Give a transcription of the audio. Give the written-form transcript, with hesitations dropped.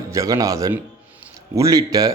ஜெகநாதன் உள்ளிட்ட